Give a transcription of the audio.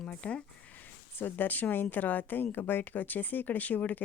అనమాట. సో దర్శనం అయిన తర్వాత ఇంకా బయటకు వచ్చేసి ఇక్కడ శివుడికి.